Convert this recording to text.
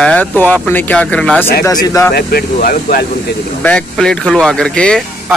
है तो आपने क्या करना है, सीधा सीधा बैक प्लेट खुलवा करके।